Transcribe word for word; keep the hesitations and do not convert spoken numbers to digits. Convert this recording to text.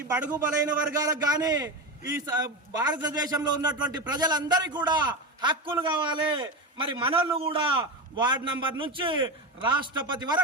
బడుగు బలైన వర్గాలకు కానీ ఈ స- భారతదేశంలో ఉన్నటువంటి ప్రజలందరికీ కూడా హక్కులు కావాలి. మరి మనోళ్ళు కూడా వార్డ్ నంబర్ నుంచి రాష్ట్రపతి వరకు.